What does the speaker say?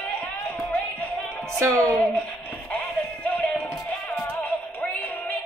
So.